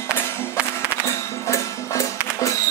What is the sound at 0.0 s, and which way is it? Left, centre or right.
Music, left.